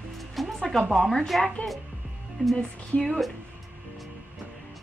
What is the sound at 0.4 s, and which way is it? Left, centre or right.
Music, centre.